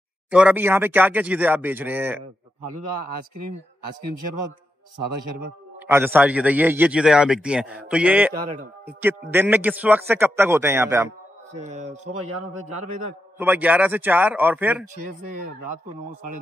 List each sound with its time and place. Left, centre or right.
0.3 s a man's voice: centre
5.9 s a man's voice: centre
11.5 s speech: centre
13.4 s a man's voice: centre
15.0 s speech: right